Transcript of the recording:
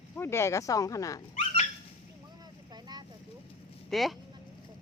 โอ้ยแดดก็ส่องขนาด มื้อเฮาสิไปหน้าสะดุ เด้